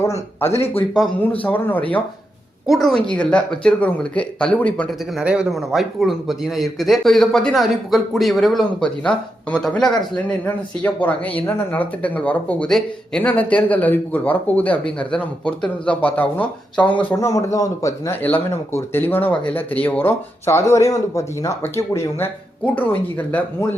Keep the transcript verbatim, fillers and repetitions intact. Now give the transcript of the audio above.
சவரன், அதுலேயும் குறிப்பாக மூணு சவரன் வரையும் கூட்டுறவு வங்கிகளில் வச்சிருக்கிறவங்களுக்கு தள்ளுபடி பண்ணுறதுக்கு நிறைய விதமான வாய்ப்புகள் வந்து பார்த்தீங்கன்னா இருக்குது. ஸோ இதை பற்றின அறிவிப்புகள் கூடிய விரைவில் வந்து பார்த்தீங்கன்னா நம்ம தமிழக அரசுலேருந்து என்னென்ன செய்ய போகிறாங்க, என்னென்ன நலத்திட்டங்கள் வரப்போகுது, என்னென்ன தேர்தல் அறிவிப்புகள் வரப்போகுது அப்படிங்கிறத நம்ம பொறுத்திருந்து தான் பார்த்தாகணும். ஸோ அவங்க சொன்னால் மட்டும்தான் வந்து பார்த்தீங்கன்னா எல்லாமே நமக்கு ஒரு தெளிவான வகையில் தெரிய வரும். ஸோ அதுவரையும் வந்து பார்த்தீங்கன்னா வைக்கக்கூடியவங்க கூட்டுறவு வங்கிகளில் மூணு.